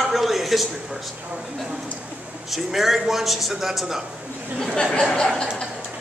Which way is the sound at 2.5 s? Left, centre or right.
Centre.